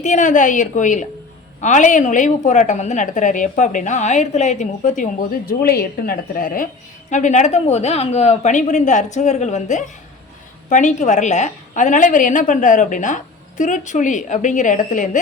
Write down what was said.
வைத்தியநாத ஐயர் கோயில் ஆலய நுழைவு போராட்டம் வந்து நடத்துகிறாரு. எப்போ அப்படின்னா 1939 ஜூலை 8 நடத்துகிறாரு. அப்படி நடத்தும் போது அங்கே பணிபுரிந்த அர்ச்சகர்கள் வந்து பணிக்கு வரல. அதனால் இவர் என்ன பண்ணுறாரு அப்படின்னா திருச்சுழி அப்படிங்கிற இடத்துலேருந்து